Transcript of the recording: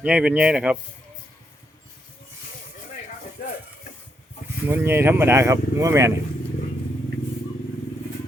ใหญ่เป็นใหญ่นะครับ มันใหญ่ธรรมดาครับงัวแม่นี่